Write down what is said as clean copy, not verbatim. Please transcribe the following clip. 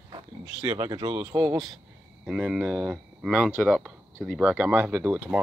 See if I can drill those holes and then mount it up to the bracket. I might have to do it tomorrow.